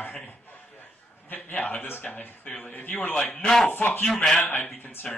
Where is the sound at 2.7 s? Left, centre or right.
Left.